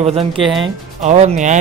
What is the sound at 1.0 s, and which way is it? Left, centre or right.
Speech, right.